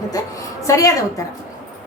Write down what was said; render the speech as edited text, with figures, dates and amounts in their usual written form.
ಸರಿಯಾದ ಉತ್ತರ.